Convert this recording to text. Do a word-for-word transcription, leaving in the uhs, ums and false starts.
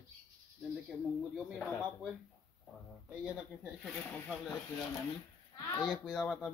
Desde que murió mi mamá, pues, Ajá. ella es la que se ha hecho responsable de cuidarme a mí. Ella cuidaba también.